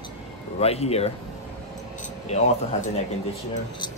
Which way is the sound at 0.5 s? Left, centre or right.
Centre.